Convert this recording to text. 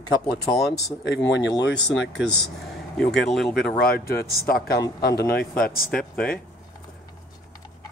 A couple of times, even when you loosen it, because you'll get a little bit of road dirt stuck underneath that step there.